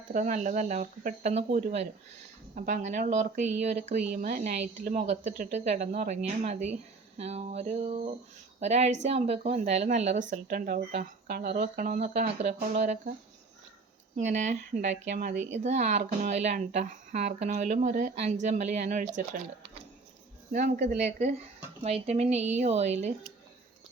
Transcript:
അത്ര നല്ലതല്ല, അവർക്ക് പെട്ടെന്ന് കുരു വരും. അപ്പോൾ അങ്ങനെയുള്ളവർക്ക് ഈ ഒരു ക്രീം നൈറ്റിൽ മുഖത്തിട്ടിട്ട് കിടന്നുറങ്ങിയാൽ മതി. ഒരാഴ്ച ആകുമ്പോഴേക്കും എന്തായാലും നല്ല റിസൾട്ട് ഉണ്ടാവും കേട്ടോ. കളർ വെക്കണമെന്നൊക്കെ ആഗ്രഹമുള്ളവരൊക്കെ ഇങ്ങനെ ഉണ്ടാക്കിയാൽ മതി. ഇത് ആർഗൻ ഓയിലാണ് കേട്ടോ. ആർഗൻ ഓയിലും ഒരു 5 ml ഞാൻ ഒഴിച്ചിട്ടുണ്ട്. ഇനി നമുക്കിതിലേക്ക് vitamin E oil.